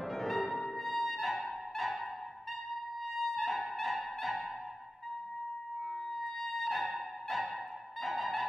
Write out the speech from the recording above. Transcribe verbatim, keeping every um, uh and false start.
(no speech)